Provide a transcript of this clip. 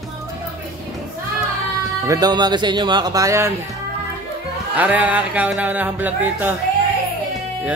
Magandang umaga sa inyo mga kabayan. Are ang aking kauna-unahang vlog dito.